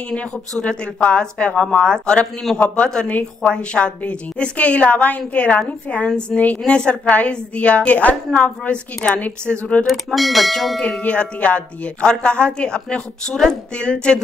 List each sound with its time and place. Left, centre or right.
0.1 s a woman's voice: centre
9.8 s speech: centre
10.8 s speech: left